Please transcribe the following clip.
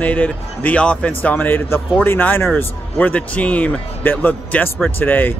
The offense dominated. The 49ers were the team that looked desperate today.